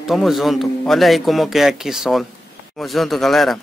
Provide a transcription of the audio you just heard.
Tamo junto. Olha aí como que é aqui sol. Tamo junto, galera.